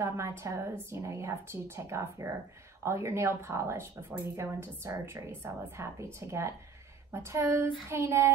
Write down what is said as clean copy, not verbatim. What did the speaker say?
On my toes, you know, you have to take off all your nail polish before you go into surgery. So I was happy to get my toes painted.